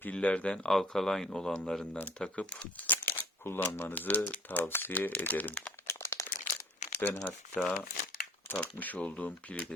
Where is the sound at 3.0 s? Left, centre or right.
Left.